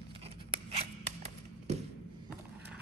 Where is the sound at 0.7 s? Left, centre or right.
Centre.